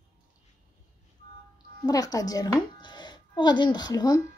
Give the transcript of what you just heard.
المريقه ديالهم وغادي ندخلهم.